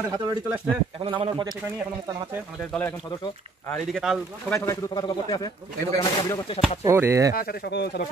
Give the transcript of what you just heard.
হাতে অলরেডি চলে আসছে, এখনো নামানোর পর্যায়ে শেষ হয়নি, এখনো মুক্তা নামাচ্ছে আমাদের দলের একজন সদস্য। আর এদিকে তাল ঠোকায় ঠোকায় শুধু ঠোকা ঠোকা করতে আছে, ভিডিও করছে, সাথে খাচ্ছে। ওরে। আর সাথে সকল সদস্য।